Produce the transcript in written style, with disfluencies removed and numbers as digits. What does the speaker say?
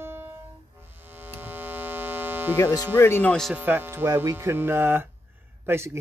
We get this really nice effect where we can basically